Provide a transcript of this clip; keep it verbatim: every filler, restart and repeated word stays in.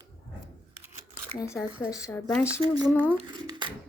Neyse arkadaşlar, ben şimdi bunu.